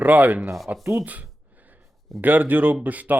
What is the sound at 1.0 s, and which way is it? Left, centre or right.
Speech, right.